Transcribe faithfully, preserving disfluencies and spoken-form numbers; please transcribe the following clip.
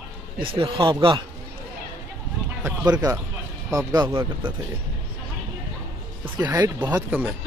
जिसमें ख्वाबगाह, अकबर का ख्वाबगाह हुआ करता था ये। इसकी हाइट बहुत कम है।